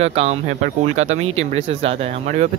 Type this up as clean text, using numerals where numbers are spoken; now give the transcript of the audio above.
का काम है, पर कोलकाता में ही टेम्परेचर ज़्यादा है। हमारे यहाँ पे।